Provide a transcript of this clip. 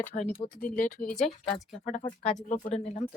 হয়নি, প্রতিদিন লেট হয়ে যায়, তো আজকে ফটাফট কাজগুলো করে নিলাম। তো।